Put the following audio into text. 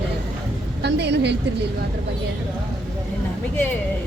ತಂದೆ ಏನು ಹೇಳ್ತಿರ್ಲಿಲ್ವಾ ಅದ್ರ ಬಗ್ಗೆ? ನಮಗೆ.